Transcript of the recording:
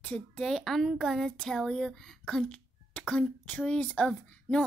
Today I'm gonna tell you countries of North.